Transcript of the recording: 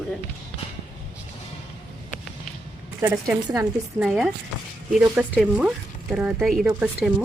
ఇక్కడ స్టెమ్స్ కనిపిస్తున్నాయా? ఇది ఒక స్టెమ్, తర్వాత ఇది ఒక స్టెమ్.